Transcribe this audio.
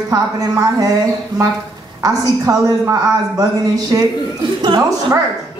Popping in my head. I see colors, my eyes bugging and shit. Don't smirk.